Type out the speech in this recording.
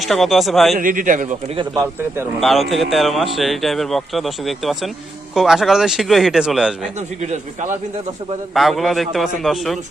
কত আছে ভাই? রেডি টাইপের বকনা, ঠিক আছে, 12 থেকে 13 মাস। 12 থেকে 13 মাস রেডি টাইপের বকটা দর্শক দেখতে পাচ্ছেন। খুব আশা করা যায় শীঘ্রই হিটে চলে আসবে। একদম শীঘ্রই আসবে। কালার প্রিন্ট দর্শক ভাই, পাগুলো দেখতে পাচ্ছেন দর্শক।